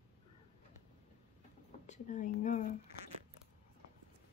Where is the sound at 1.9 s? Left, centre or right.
Centre.